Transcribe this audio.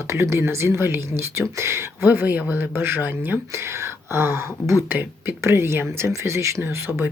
Людина з інвалідністю, ви виявили бажання бути підприємцем, фізичною особою.